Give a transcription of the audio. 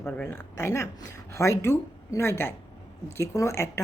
পারবে না, তাই না? হয় ডু নয় ডাই, যে কোনো একটা।